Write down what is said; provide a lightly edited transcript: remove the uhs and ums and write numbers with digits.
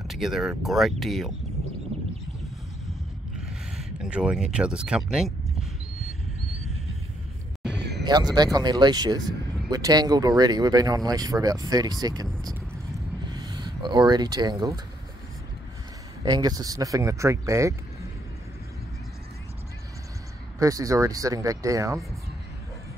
Together a great deal, enjoying each other's company. Hounds are back on their leashes. We're tangled already. We've been on leash for about 30 seconds. We're already tangled. Angus is sniffing the treat bag. Percy's already sitting back down.